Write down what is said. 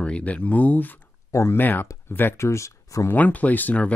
That move or map vectors from one place in our